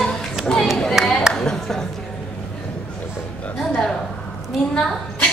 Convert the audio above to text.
スペインでなんだろう、みんな。